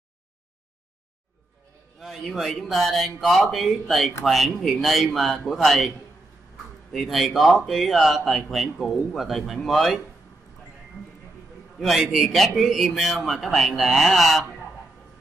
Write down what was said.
Rồi, như vậy chúng ta đang có cái tài khoản hiện nay mà của thầy, thì thầy có cái tài khoản cũ và tài khoản mới. Như vậy thì các cái email mà các bạn đã.